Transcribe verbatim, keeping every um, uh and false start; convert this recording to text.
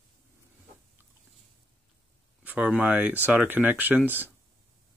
for my solder connections.